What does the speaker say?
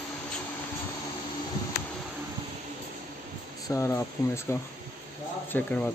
सारा आपको मैं इसका चेक करवाता।